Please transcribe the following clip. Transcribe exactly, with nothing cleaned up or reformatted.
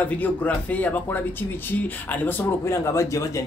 Videography, abakola biki biki, ne basobola okubeera nga bajja bajja.